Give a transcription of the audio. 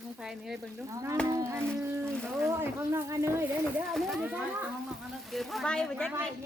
ของไผนี่ให้เบิ่งดู น้องอเนยโอ้ยของน้องอเนยเด้อนี่เด้ออเนยอยู่ใช่เนาะ คือผ้าใบบ่จัก